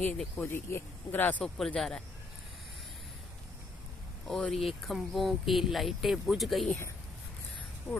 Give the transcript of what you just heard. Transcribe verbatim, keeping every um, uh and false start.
ये देखो जी, ये ग्रास ऊपर जा रहा है और ये खंभों की लाइटें बुझ गई हैं। और।